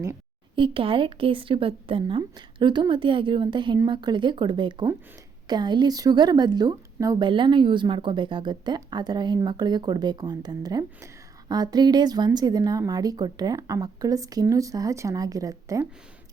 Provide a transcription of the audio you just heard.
ಈ ಕ್ಯಾರೆಟ್ ಕೇಸರಿ ಭತ್ತನ್ನು ಋತುಮತಿಯಾಗಿರುವಂಥ ಹೆಣ್ಮಕ್ಳಿಗೆ ಕೊಡಬೇಕು. ಇಲ್ಲಿ ಶುಗರ್ ಬದಲು ನಾವು ಬೆಲ್ಲನ ಯೂಸ್ ಮಾಡ್ಕೋಬೇಕಾಗತ್ತೆ. ಆ ಥರ ಹೆಣ್ಮಕ್ಳಿಗೆ ಕೊಡಬೇಕು ಅಂತಂದರೆ 3 ಡೇಸ್ ಒನ್ಸ್ ಇದನ್ನು ಮಾಡಿ ಕೊಟ್ಟರೆ ಆ ಮಕ್ಕಳ ಸ್ಕಿನ್ನು ಸಹ ಚೆನ್ನಾಗಿರುತ್ತೆ.